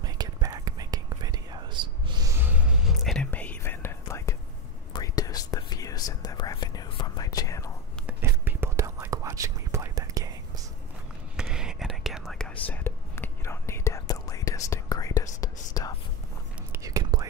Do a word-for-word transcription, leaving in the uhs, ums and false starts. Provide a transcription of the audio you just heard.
Make it back making videos. And it may even like reduce the views and the revenue from my channel if people don't like watching me play the games. And again, like I said, you don't need to have the latest and greatest stuff. You can play.